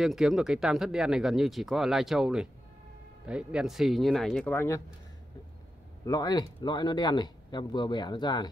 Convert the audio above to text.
Riêng kiếm được cái tam thất đen này gần như chỉ có ở Lai Châu này. Đấy, đen xì như này nhé các bác nhé. Lõi này, lõi nó đen này, em vừa bẻ nó ra này.